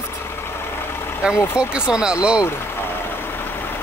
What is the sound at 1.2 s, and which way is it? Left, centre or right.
Speech, centre.